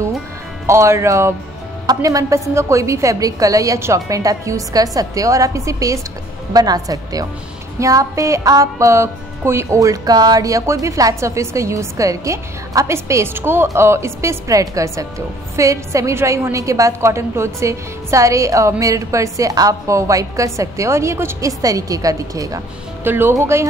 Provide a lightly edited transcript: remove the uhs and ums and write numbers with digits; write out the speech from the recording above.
और अपने मनपसंद का कोई भी फैब्रिक कलर या चॉक पेंट आप यूज़ कर सकते हो और आप इसे पेस्ट बना सकते हो। यहाँ पे आप कोई ओल्ड कार्ड या कोई भी फ्लैट सरफेस का यूज़ करके आप इस पेस्ट को इस पे स्प्रेड कर सकते हो। फिर सेमी ड्राई होने के बाद कॉटन क्लोथ से सारे मिरर पर से आप वाइप कर सकते हो और ये कुछ इस तरीके का दिखेगा। तो लो हो गई।